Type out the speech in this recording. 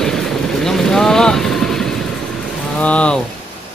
Lampunya menyala. Wow.